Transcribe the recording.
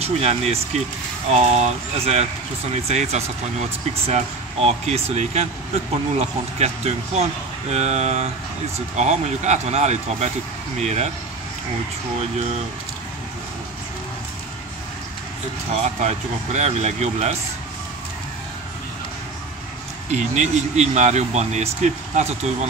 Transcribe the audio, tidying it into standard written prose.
Csúnyán néz ki a 1024x768 pixel a készüléken, 5.0.2-nk van, nézzük, aha, mondjuk át van állítva a betű méret, úgyhogy itt ha átállítjuk, akkor elvileg jobb lesz. Így már jobban néz ki. Látható, hogy van.